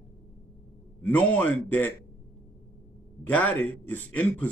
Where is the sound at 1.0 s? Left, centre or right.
Centre.